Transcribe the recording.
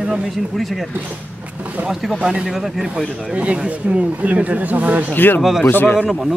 Machine पुगिसकेको थियो, तर अस्तिको पानीले गर्दा फेरि पहिरो झऱ्यो। 1 किलोमिटर चाहिँ सफा क्लियर सफा गर्नु भन्नु।